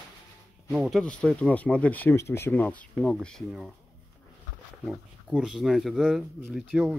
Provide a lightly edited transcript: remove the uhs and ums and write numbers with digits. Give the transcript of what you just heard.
Ну вот это стоит у нас модель 7018, много синего. Вот. Курс, знаете, да, взлетел.